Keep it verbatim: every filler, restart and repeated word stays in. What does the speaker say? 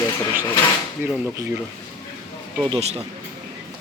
Arkadaşlar. bir on dokuz euro. Rodos'tan.